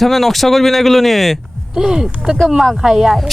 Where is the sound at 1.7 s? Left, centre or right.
Centre.